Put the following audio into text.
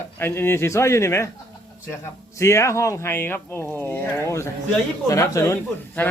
อันนี้สีซ้อยอยู่นี่ไหม เสือครับ เสียห้องไห้ครับ โอ้โห เสือญี่ปุ่น สนับสนุน เสือญี่ปุ่น